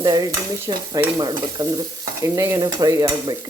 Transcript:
2 ನಿಮಿಷ ಫ್ರೈ ಮಾಡ್ಬೇಕಂದ್ರೆ ಎಣ್ಣೆಗೇನೆ ಫ್ರೈ ಆಗಬೇಕು.